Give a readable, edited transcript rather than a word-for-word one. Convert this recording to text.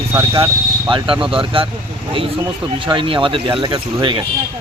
সরকার পাল্টানো দরকার, এই সমস্ত বিষয় নিয়ে আমাদের দেয়াল লেখা শুরু হয়ে গেছে।